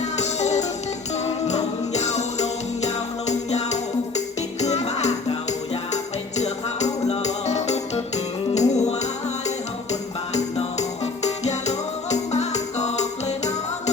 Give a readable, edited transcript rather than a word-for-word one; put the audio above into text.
นงเยา นงเยา นงเยา ปิ๊กคืนบ้านเก่า อย่าไปเจื้อเขาหลอก หัวอายเฮาคนบ้านนอก อย่าหลงบางกอกเลยน้อง